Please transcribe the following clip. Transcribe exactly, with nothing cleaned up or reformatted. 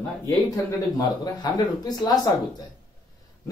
Eight hundred ಮಾರಿದ್ರೆ hundred rupees loss ಆಗುತ್ತೆ.